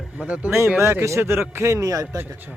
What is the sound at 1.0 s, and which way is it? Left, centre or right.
Speech, right.